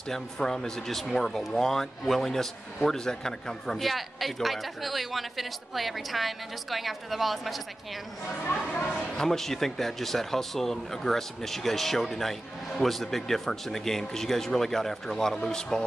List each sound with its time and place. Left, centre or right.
0.1 s a man's voice: centre
8.5 s speech: left
9.1 s speech: centre